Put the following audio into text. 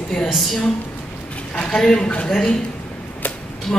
Operasiyo akarere mu kagari.